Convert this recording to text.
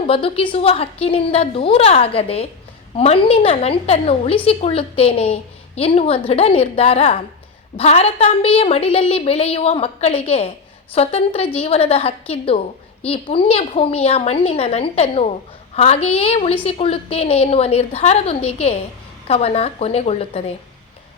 ಬದುಕಿಸುವ ಹಕ್ಕಿನಿಂದ ದೂರ ಆಗದೆ ಮಣ್ಣಿನ ನಂಟನ್ನು ಉಳಿಸಿಕೊಳ್ಳುತ್ತೇನೆ ಎನ್ನುವ ದೃಢ ನಿರ್ಧಾರ. ಭಾರತಾಂಬೆಯ ಮಡಿಲಲ್ಲಿ ಬೆಳೆಯುವ ಮಕ್ಕಳಿಗೆ ಸ್ವತಂತ್ರ ಜೀವನದ ಹಕ್ಕಿದ್ದು, ಈ ಪುಣ್ಯಭೂಮಿಯ ಮಣ್ಣಿನ ನಂಟನ್ನು ಹಾಗೆಯೇ ಉಳಿಸಿಕೊಳ್ಳುತ್ತೇನೆ ಎನ್ನುವ ನಿರ್ಧಾರದೊಂದಿಗೆ ಕವನ ಕೊನೆಗೊಳ್ಳುತ್ತದೆ.